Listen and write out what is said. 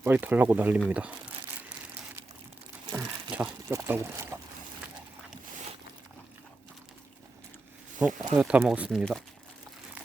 빨리 달라고 난립니다. 자, 뼈다고. 화야 다 먹었습니다.